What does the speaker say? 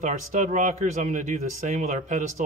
With our stud rockers, I'm going to do the same with our pedestal.